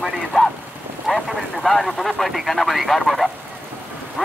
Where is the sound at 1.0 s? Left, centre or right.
Centre.